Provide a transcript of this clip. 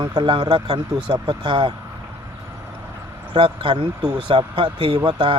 Maṅgalaṃ rakkhantu sabbadā, rakkhantu sabbadevatā,